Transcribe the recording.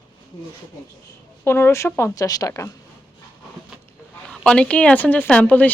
1550 টাকা। অনেকেই আছেন যে স্যাম্পল।